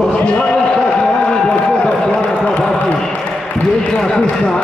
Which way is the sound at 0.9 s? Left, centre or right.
Centre.